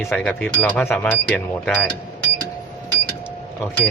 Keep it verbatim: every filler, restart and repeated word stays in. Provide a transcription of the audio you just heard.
ไฟกระพริบเราก็สามารถเปลี่ยนโหมดได้ โอเค